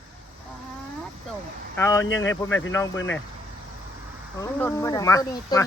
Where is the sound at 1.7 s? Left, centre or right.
Centre.